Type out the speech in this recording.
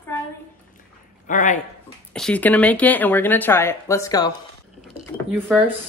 Riley. All right, she's going to make it and we're going to try it. Let's go. You first.